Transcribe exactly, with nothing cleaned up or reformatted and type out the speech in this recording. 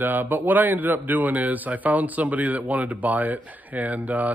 Uh, but what I ended up doing is I found somebody that wanted to buy it, and uh,